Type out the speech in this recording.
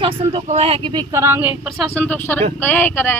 प्रशासन तो कहा है कि भाई करांगे, प्रशासन तो सर कहा ही करे।